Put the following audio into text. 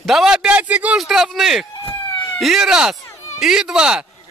Давай 5 секунд штрафных. И раз, и два.